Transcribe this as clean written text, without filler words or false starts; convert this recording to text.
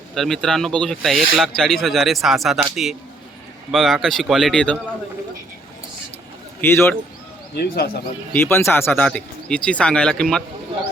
तर मित्रांनो, बघू शकता, 1,40,000 आहे, सहा सहा दाती आहे. बघा कशी क्वालिटी येतं. ही जोड? ही पण सहा सहा दात आहे. हिची सांगायला किंमत?